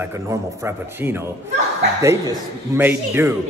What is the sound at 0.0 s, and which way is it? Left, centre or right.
A man's voice, centre.